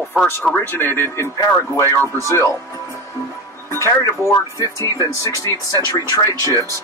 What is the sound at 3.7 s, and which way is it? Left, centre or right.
Speech, left.